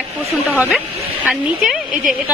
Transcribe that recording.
পোর্শনটা হবে, আর নিচে এই যে এটা।